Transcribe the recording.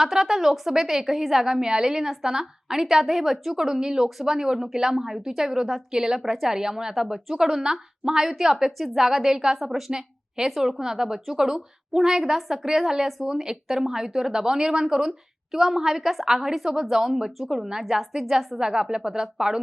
मात्र आता लोकसभेत एकही जागा मिळालेली नसताना आणि त्यातही बच्चू कडूंनी लोकसभा निवडणुकीला महायुतीच्या विरोधात केलेला प्रचार यामुळे आता बच्चू कडूंना महायुती अपेक्षित जागा देईल का असा प्रश्न आहे. हेच ओळखून आता बच्चू कडू पुन्हा एकदा सक्रिय झाले असून एकतर महायुतीवर दबाव निर्माण करून किंवा महाविकास आघाडीसोबत जाऊन बच्चू कडूंना जास्तीत जास्त जागा आपल्या पदरात पाडून.